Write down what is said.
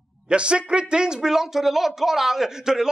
The secret things belong to the Lord God, to the Lord.